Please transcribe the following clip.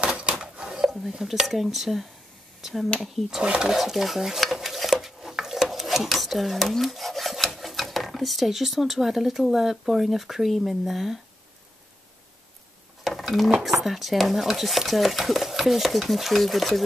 I think I'm just going to turn that heat off altogether. Keep stirring. At this stage, just want to add a little pouring of cream in there. Mix that in, and that'll just finish cooking through with the